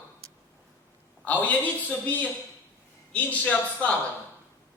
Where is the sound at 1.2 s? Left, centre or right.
Centre.